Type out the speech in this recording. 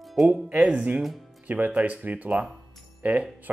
Ou Ezinho, que vai estar escrito lá, E, só.